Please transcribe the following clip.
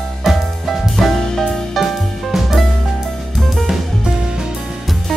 (no speech)